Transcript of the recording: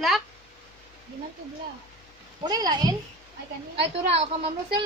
Black? Di man to black. Walay lain? Ay kani. Ay tura, o ka Ma'am Rosel.